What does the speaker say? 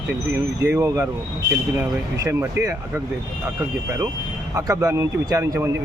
JO గారు తెలిపిన విషయం బట్టి అక్కకు చెప్పారు. అక్క దాని నుంచి విచారించమని.